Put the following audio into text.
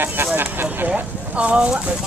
Oh.